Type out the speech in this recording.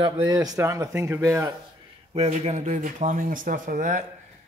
Up there, starting to think about where we're going to do the plumbing and stuff like that.